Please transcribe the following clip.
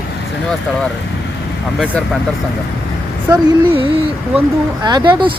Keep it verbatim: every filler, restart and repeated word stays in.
Srinivas Talawar, Ambedkar panther ಸಂಘ. Sir, ಇಲ್ಲಿ ಒಂದು ಆ್ಯಡೆಡ್.